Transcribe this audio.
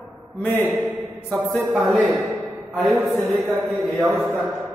में सबसे पहले अयुब से लेकर के एयौस तक।